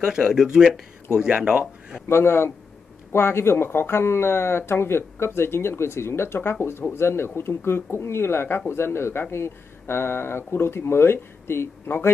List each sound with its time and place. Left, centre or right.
0.0 s speech: centre
2.0 s speech: left